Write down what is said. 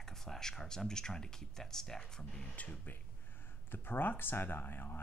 Of flashcards. I'm just trying to keep that stack from being too big. The peroxide ion.